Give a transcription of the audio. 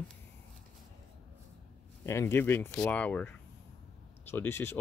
And giving flower. So this is